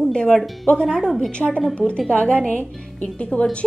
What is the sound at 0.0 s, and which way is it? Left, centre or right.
Music, left.